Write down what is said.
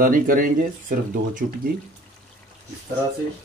नहीं करेंगे, सिर्फ 2 चुटकी इस तरह से।